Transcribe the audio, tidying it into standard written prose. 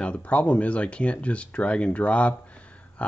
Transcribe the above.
Now the problem is I can't just drag and drop.